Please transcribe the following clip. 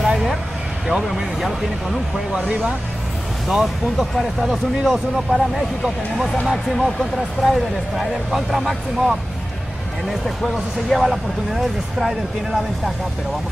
Strider, que obviamente ya lo tiene con un juego arriba. 2 puntos para Estados Unidos, 1 para México. Tenemos a Maximov contra Strider, Strider contra Maximov. En este juego si se lleva la oportunidad de Strider, tiene la ventaja, pero vamos.